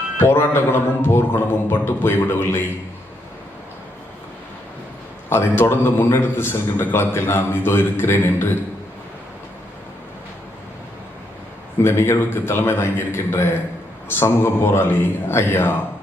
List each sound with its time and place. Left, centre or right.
0.2 s a man's voice: left
5.3 s a man's voice: left
11.8 s a man's voice: left